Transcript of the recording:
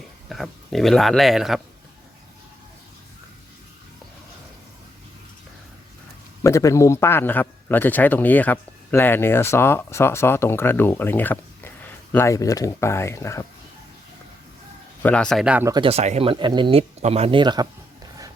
นะครับนี่เวลาแล่นะครับ มันจะเป็นมุมป้านนะครับ เราจะใช้ตรงนี้ครับแล่เนื้อซ้อซ้อซ้อตรงกระดูกอะไรเงี้ยครับ ไล่ไปจนถึงปลายนะครับ เวลาใส่ด้ามเราก็จะใส่ให้มันแอนนิดๆประมาณนี้แหละครับ